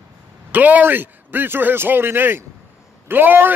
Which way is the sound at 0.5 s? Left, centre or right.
Right.